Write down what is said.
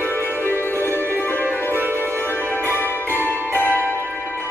(no speech)